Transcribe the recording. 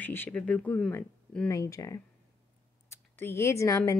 शीशे पे बिल्कुल भी मत नहीं जाए। तो ये जनाब मैंने।